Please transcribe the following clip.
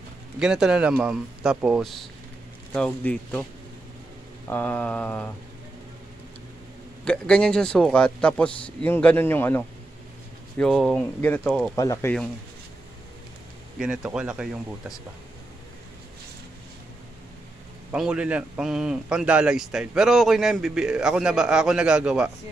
Ganito na lang, ma'am. Tapos, tawag dito. Ganyan siya sukat. Tapos, yung ganun yung ano. Yung ganito kalaki yung butas ba. Pangulo lang, pandala style. Pero okay na yun, ako na gagawa.